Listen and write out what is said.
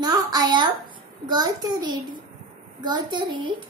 Now I am going to read.